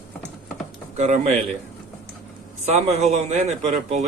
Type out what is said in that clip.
В карамелі. Саме головне не перепалити.